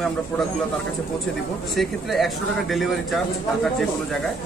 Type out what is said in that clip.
আমরা প্রোডাক্টগুলো তার কাছে পৌঁছে দিব। সেক্ষেত্রে 100 টাকা ডেলিভারি চার্জ ঢাকার যে কোনো জায়গায়।